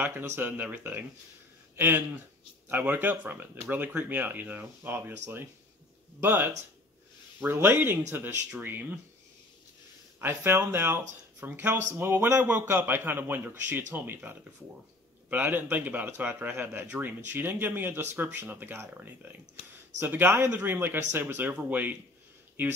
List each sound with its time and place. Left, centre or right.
0.0 s a man's voice: right
7.5 s a man's voice: right
10.2 s a man's voice: right